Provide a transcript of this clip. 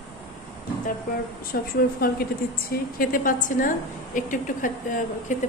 তারপর সবসময় ফল কেটে দিচ্ছি, খেতে পাচ্ছে না, একটু একটু খেতে।